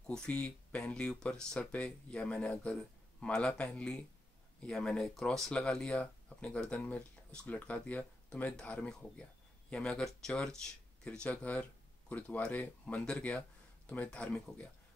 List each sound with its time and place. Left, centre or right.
0.0 s speech: centre